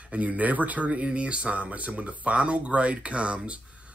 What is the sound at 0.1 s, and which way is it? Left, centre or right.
Speech, right.